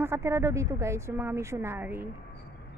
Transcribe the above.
Nakatira daw dito guys, yung mga missionary.